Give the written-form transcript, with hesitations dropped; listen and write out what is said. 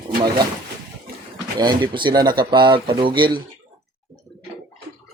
Umaga. Kaya hindi po sila nakapagpadugil.